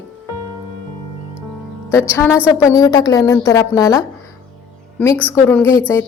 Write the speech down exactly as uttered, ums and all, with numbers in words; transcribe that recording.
तर छान असं पनीर टाकल्यानंतर आपणाला मिक्स करून घ्यायचं आहे.